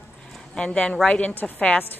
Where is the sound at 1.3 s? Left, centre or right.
Left.